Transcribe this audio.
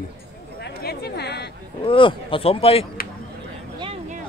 75 เออ ผสมไป ยัง ยัง